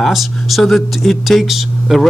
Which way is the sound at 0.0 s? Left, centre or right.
Centre.